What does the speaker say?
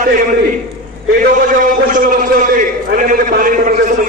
मंत्री हे दोघं जेव्हा उपोषणाला बसले होते आणि मध्ये पाणी पडण्याच्या समस्या.